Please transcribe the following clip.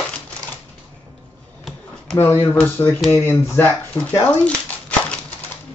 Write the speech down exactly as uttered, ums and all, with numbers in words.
Metal Universe for the Canadiens, Zach Fucale.